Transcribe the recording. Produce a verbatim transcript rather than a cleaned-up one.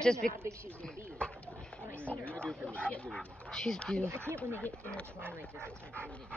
Just be- How big she's gonna be. When I seen her, I was like, oh shit. She's beautiful. I can't when they get intertwined like this. It's hard for me to do.